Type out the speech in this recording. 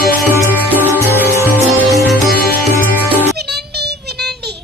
వినండి వినండి.